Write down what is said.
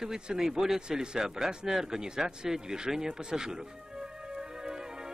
Наиболее целесообразная организация движения пассажиров.